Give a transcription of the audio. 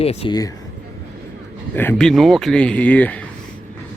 І біноклі, і.